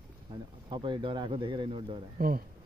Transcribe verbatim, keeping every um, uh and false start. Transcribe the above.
होइन, तपाईँ डराएको देखेर यिनीहरू डरा। अँ।